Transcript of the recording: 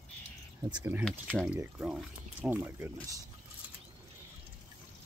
That's gonna have to try and get grown. Oh my goodness.